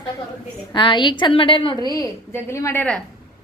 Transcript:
ಹಾ, ಈಗ ಚಂದ ಮಾಡ್ಯಾರ ನೋಡ್ರಿ, ಜಗ್ಲಿ ಮಾಡ್ಯಾರ.